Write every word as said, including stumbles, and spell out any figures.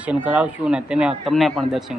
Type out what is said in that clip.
દર્શન કરાવશું અને તમે તમને પણ દર્શન.